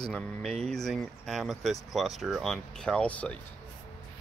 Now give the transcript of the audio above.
An amazing amethyst cluster on calcite.